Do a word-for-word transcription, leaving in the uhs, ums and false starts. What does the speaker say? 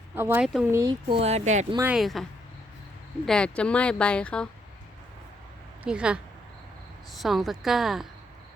เอาไว้ตรงนี้กลัวแดดไหม้ค่ะ แดดจะไหม้ใบเขา นี่ค่ะ สองตะกร้า